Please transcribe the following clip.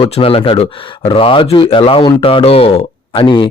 వచనాలు అంటాడు, రాజు ఎలా ఉంటాడో అని.